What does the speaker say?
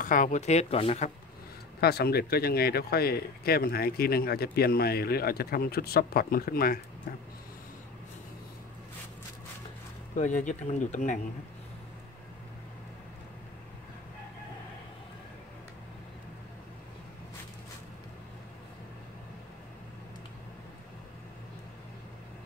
คราวเพื่อ test ก่อนนะครับ ถ้าสำเร็จก็ยังไงเดี๋ยวค่อยแก้ปัญหาอีกทีหนึ่งอาจจะเปลี่ยนใหม่หรืออาจจะทำชุด support มันขึ้นมาครับ เพื่อจะยึดให้มันอยู่ตำแหน่งนะครับ